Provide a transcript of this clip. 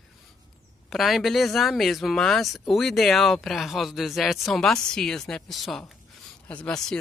Para embelezar mesmo, mas o ideal para a rosa do deserto são bacias, né, pessoal? As bacias.